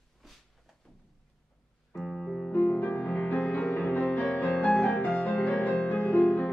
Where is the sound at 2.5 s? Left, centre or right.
Left.